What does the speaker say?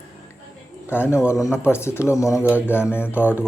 కానీ వాళ్ళు ఉన్న పరిస్థితుల్లో మునగాకు కానీ తోటకూర.